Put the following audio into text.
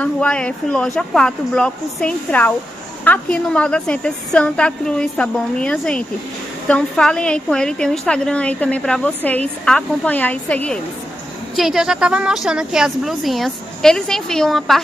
Rua F, loja 4, bloco central, aqui no Moda Center Santa Cruz, tá bom, minha gente? Então falem aí com ele, tem um Instagram aí também pra vocês acompanhar e seguir eles. Gente, eu já tava mostrando aqui as blusinhas. Eles enviam a partir